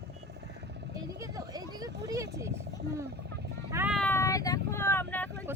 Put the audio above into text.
এইদিকে তো, এইদিকে ঘুরিয়েছিস। হাই, দেখো আমরা এখন।